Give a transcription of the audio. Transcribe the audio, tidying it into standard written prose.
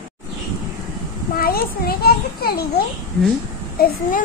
माँ इसमें कैसे चली गई? इसमें।